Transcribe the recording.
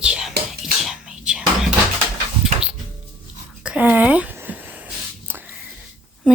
Idziemy, idziemy, idziemy. Okej.